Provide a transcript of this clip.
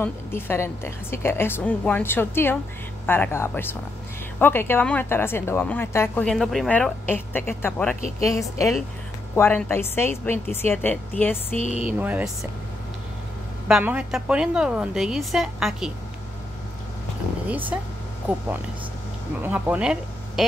Diferentes, así que es un one shot deal para cada persona. Ok, ¿qué vamos a estar haciendo? Vamos a estar escogiendo primero este que está por aquí, que es el 4627196. Vamos a estar poniendo donde dice aquí, donde dice cupones. Vamos a poner